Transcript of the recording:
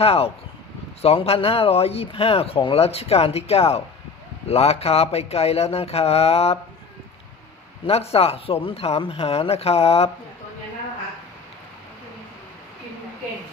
ข้าว 2525 ของรัชกาลที่ 9 ราคาไปไกลแล้วนะครับ นักสะสมถามหานะครับ ตัวเนี้ยน่ารัก กินเก่ง